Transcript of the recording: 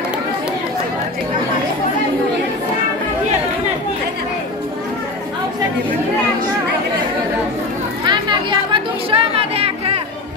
Hammaga yoqadi, xush omad aka.